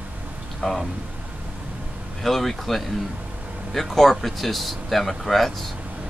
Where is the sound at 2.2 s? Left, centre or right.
Centre.